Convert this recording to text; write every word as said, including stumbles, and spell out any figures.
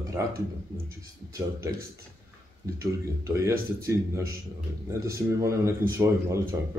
Pratimo, znači, ceo tekst liturgije. To jeste cilj naš, ne da se mi molimo nekim svojim molitvama.